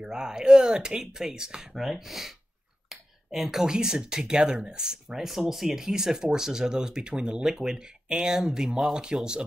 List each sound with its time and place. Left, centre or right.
0.0 s speech: centre
8.9 s speech: centre